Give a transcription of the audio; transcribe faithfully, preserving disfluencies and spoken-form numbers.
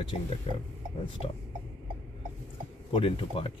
Touching the curb and stop. Put into parking.